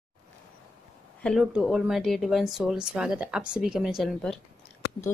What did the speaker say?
Hello to all my dear divine soul, स्वागत है आप सभी का मेरे चैनल पर।